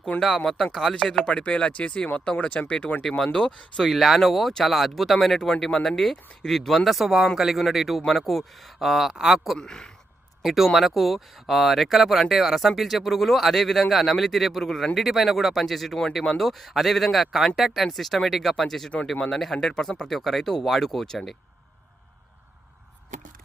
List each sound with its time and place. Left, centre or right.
0.1 s speech: left
0.4 s speech: centre
1.2 s speech: left
3.0 s speech: centre
3.8 s speech: centre
9.6 s speech: centre
10.4 s speech: centre
14.9 s speech: centre